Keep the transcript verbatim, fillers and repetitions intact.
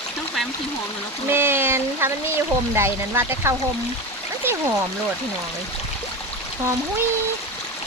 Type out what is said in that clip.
ต้องไปมันสีหอมเนาะ แมนถ้ามันมีอยู่โฮมใดนั้นว่าแต่เข้าโฮมมันสิหอมโลดพี่น้องเลย หอมหุย